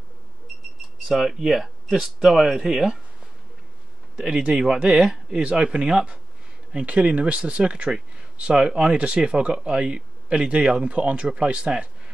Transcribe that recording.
So yeah, this diode here, the LED right there, is opening up and killing the rest of the circuitry. So I need to see if I've got a LED I can put on to replace that.